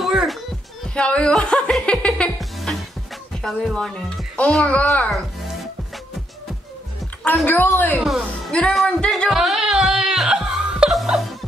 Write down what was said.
Work. Chubby Bunny. Chubby Bunny. Oh my god. I'm drooling. You didn't want to.